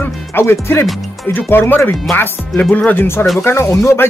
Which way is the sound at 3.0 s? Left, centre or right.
Left.